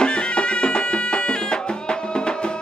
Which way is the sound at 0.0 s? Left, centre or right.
Left.